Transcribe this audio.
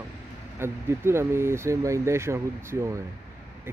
Addirittura mi sembra in decima posizione. E